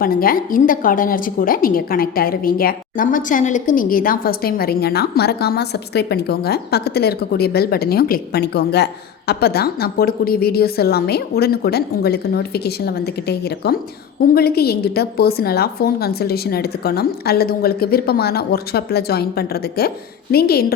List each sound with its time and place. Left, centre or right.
0.0 s a woman's voice: left